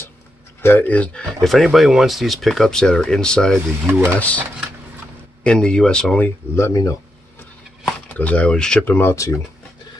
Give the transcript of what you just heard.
That is, if anybody wants these pickups that are inside the U.S., in the U.S. only, let me know, because I would ship them out to you.